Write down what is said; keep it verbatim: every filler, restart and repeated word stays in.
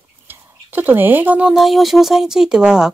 ちょっとね、映画の内容詳細については、